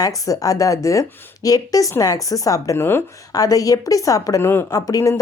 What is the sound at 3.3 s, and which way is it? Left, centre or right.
A woman's voice, left.